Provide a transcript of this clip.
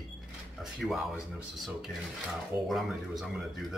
A few hours and this will soak in. Or what I'm going to do is I'm going to do this.